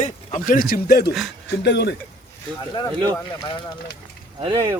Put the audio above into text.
आमच्याकडे चिमटा आहे, तो चिमटा घेऊन ये. हॅलो, अरे.